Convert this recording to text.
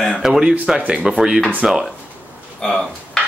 And what are you expecting before you even smell it?